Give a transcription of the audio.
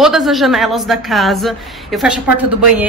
Todas as janelas da casa, eu fecho a porta do banheiro.